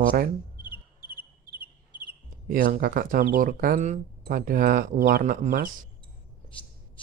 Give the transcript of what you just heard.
Oranye yang kakak campurkan pada warna emas.